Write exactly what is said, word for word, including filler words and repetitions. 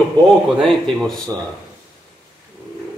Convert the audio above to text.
Pouco, né? Temos.